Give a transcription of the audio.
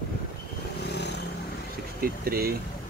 63.